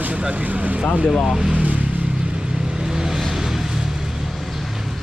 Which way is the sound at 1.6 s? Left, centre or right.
Right.